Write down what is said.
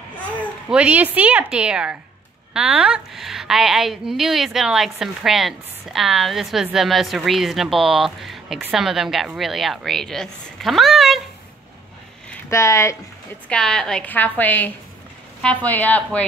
What do you see up there? Huh? I knew he was gonna like some prints. This was the most reasonable. Like some of them got really outrageous. Come on! But it's got like halfway up where